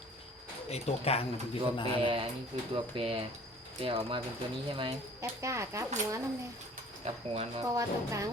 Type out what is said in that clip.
ไอตัวกลางน่ะเป็นปริศนา ตัวแปร นะ อันนี้คือตัวแปร แปรออกมาเป็นตัวนี้ใช่ไหม แอดก้ากลับหัวนำแน่ กับหัว เพราะว่าตัวกลาง